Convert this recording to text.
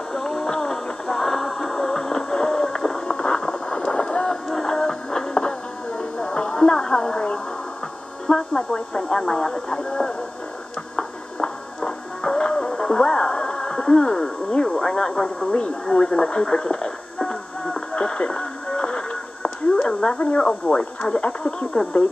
Not hungry. Lost my boyfriend and my appetite. Well, you are not going to believe who was in the paper today. Get this. Two 11-year-old boys tried to execute their baby.